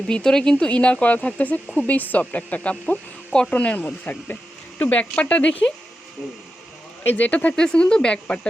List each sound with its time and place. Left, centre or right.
0.1 s speech: centre
7.0 s speech: left